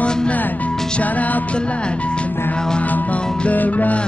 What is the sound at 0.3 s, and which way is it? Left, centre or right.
Music, left.